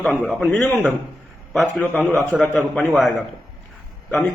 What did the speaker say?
तांदूळ आपण मिनिमम धरू, 5 किलो तांदूळ अक्षदाच्या रूपाने वाया जातो. तर आम्ही.